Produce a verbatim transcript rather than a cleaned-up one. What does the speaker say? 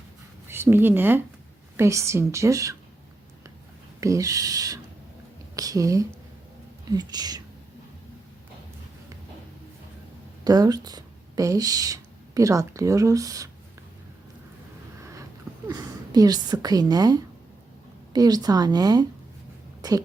Şimdi yine beş zincir. bir, iki, üç, dört, beş, bir atlıyoruz. Bir sık iğne, bir tane tek.